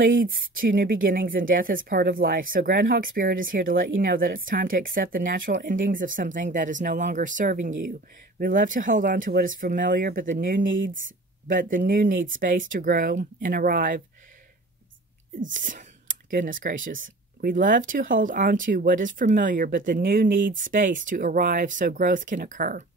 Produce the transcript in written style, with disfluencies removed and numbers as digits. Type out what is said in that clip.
Leads to new beginnings, and death is part of life. So Groundhog Spirit is here to let you know that it's time to accept the natural endings of something that is no longer serving you. We love to hold on to what is familiar, but the new needs space to grow and arrive. Goodness gracious. We love to hold on to what is familiar, but the new needs space to arrive so growth can occur.